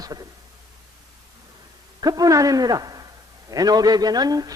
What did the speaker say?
그뿐 아닙니다. 에녹에게는.